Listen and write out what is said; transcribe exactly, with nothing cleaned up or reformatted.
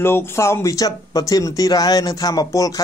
លោកសោមវិចិត្រ ប្រធានមន្ទីររ៉ែនិងថាមពល។